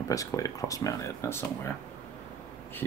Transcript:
Basically across Mount Etna somewhere.